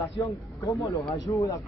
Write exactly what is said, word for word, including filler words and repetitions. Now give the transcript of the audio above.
¿Cómo los ayuda?